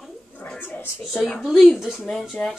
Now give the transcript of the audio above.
Ryan's gonna speak. So you believe this mansion